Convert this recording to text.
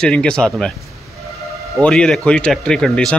Steering के साथ में। और ये देखो जी ट्रैक्टर की कंडीशन।